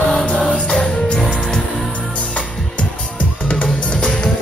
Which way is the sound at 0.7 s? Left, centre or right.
Centre.